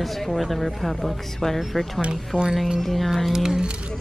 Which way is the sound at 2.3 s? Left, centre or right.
Left.